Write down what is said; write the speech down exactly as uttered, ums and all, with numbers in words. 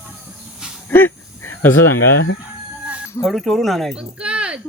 असं सांगा. खडू चोरून आणायचो.